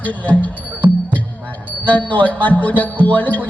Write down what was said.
ขึ้นเลย มากครับ นั่นหนวดมันกูจะกลัวหรือกู